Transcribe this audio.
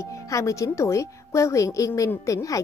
29 tuổi, quê huyện Yên Minh, tỉnh Hà.